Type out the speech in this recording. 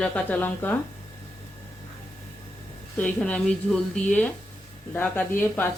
কাঁচা লঙ্কা। তো এখানে আমি ঝোল দিয়ে ঢাকা দিয়ে 5